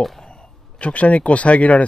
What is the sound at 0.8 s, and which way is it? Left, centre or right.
Speech, left.